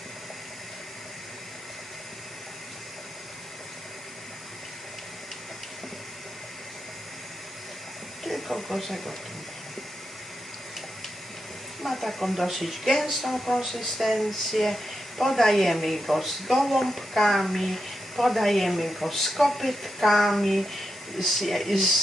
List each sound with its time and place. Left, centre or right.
8.2 s speech: centre
11.8 s speech: centre